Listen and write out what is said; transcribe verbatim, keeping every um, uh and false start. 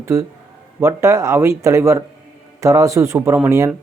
வட்ட அவைத்தலைவர் தராசு சுப்பிரமணியன்.